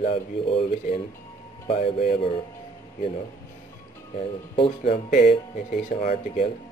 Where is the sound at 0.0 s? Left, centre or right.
Left.